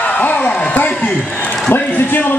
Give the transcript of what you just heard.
All right, thank you. Ladies and gentlemen.